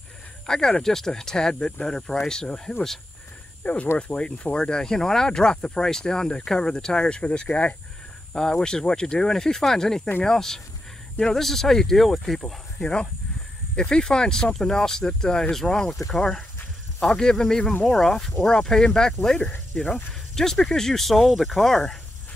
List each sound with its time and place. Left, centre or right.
0.5 s speech: centre
3.6 s speech: left; by 12.5 s centre
12.8 s speech: centre